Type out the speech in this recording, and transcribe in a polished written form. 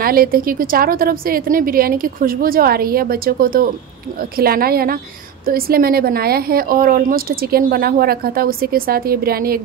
लेते हैं, क्योंकि चारों तरफ से इतने बिरयानी की खुशबू जो आ रही है, बच्चों को तो खिलाना ही है ना, तो इसलिए मैंने बनाया है। और ऑलमोस्ट चिकन बना हुआ रखा था, उसी के साथ ये बिरयानी एक।